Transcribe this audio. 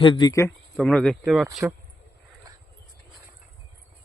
দিকে তোমরা দেখতে পাচ্ছ।